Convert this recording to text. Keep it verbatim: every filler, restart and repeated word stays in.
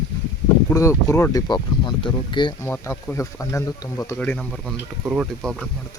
ಕುಡ್ದು Kurugodu depot operate ಮಾಡ್ತಾರೆ. K ಮೂವತ್ತ್ನಾಲ್ಕು ಎಫ್ ಹನ್ನೊಂದು ತೊಂಬತ್ತು ಗಾಡಿ ನಂಬರ್ ಬಂದ್ಬಿಟ್ಟು ಕುರುಗೋಡು ಡಿಪೋ ಆಪ್ರೇಟ್ ಮಾಡ್ತಾರೆ.